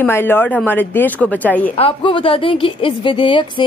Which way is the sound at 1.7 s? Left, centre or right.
Left.